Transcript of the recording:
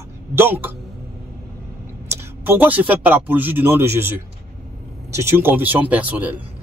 Donc, pourquoi je ne fais pas l'apologie du nom de Jésus? C'est une conviction personnelle.